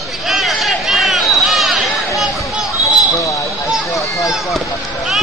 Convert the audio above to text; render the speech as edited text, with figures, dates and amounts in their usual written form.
Bro, I swear, I probably saw.